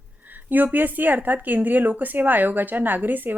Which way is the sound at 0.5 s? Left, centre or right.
Right.